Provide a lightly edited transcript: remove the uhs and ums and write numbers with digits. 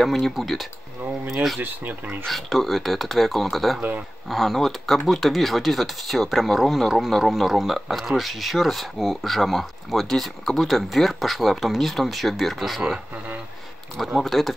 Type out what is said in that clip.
Ямы не будет. Ну, у меня здесь нету ничего. Что это? Это твоя колонка, да? Да. Ага, ну вот как будто, видишь, вот здесь вот все прямо ровно, ровно, ровно, ровно. Откроешь еще раз у жама. Вот здесь как будто вверх пошла, потом вниз, потом еще вверх пошла. Вот, может быть, это.